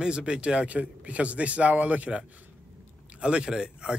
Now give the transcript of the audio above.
Is a big deal because this is how I look at it. I look at it,